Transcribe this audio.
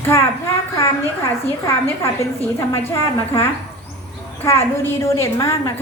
ค่ะผ้าคามนี่ค่ะ สีคามนี่ค่ะ เป็นสีธรรมชาตินะคะ ค่ะดูดีดูเด่นมากนะคะ